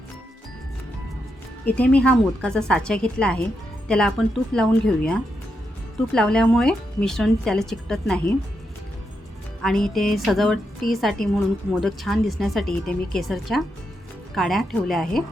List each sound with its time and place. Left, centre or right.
1.6 s a woman's voice: centre
9.6 s a woman's voice: centre